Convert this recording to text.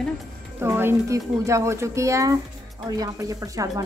तो इनकी पूजा हो चुकी है और यहाँ पर ये प्रसाद बन।